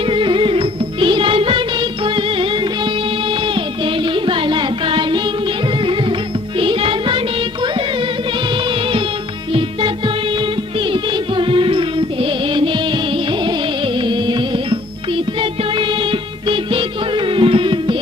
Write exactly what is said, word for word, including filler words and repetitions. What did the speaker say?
திரள்மணி குன்றே தெளிவளர் பளிங்கின் திரள்மணி குன்றே சித்தத்துள் தித்திக்கும் தேனே, சித்தத்துள் தித்திக்கும்.